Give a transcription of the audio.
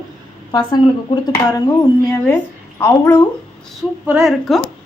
பசங்களுக்கு கொடுத்து பாருங்க, உண்மையாகவே அவ்வளோ சூப்பராக இருக்கும்.